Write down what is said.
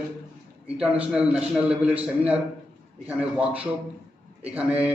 International, national লেভেলের seminar, এখানে workshop, এখানে।